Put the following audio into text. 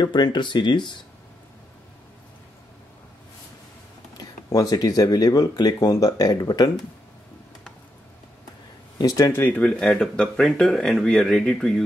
Printer series. Once it is available, click on the add button. Instantly it will add up the printer and we are ready to use.